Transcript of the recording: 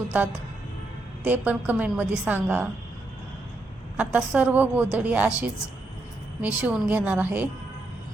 शिवतात ते पण कमेंटमध्ये सांगा. आता सर्व गोधडी अशीच मी शिवून घेणार आहे.